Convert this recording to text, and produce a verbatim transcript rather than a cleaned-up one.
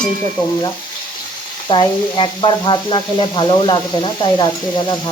দেখেইছো তোমরা। তাই একবার ভাত না খেলে ভালোও লাগবে না, তাই রাত্রিবেলা ভাত।